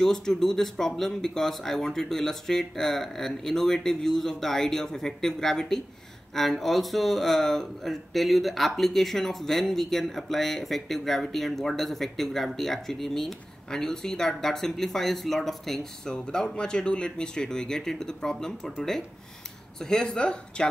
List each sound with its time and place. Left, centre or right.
0.0 s speech: centre